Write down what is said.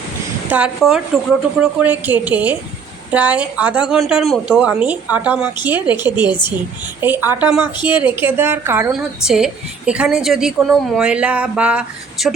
তারপর টুকরো টুকরো করে কেটে প্রায় আধা ঘন্টার মতো আমি আটা মাখিয়ে রেখে দিয়েছি। এই আটা মাখিয়ে রেখে দেওয়ার কারণ হচ্ছে, এখানে যদি কোনো ময়লা বা ছোটো।